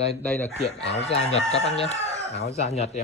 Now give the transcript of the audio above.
Đây là kiện áo da Nhật các bác nhé. Áo da Nhật em.